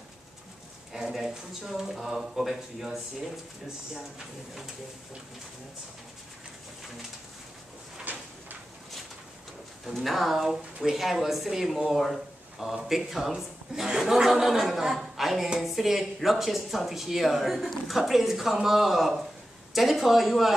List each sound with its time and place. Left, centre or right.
0.9 s speech: centre
8.0 s a sound: right
9.9 s speech: centre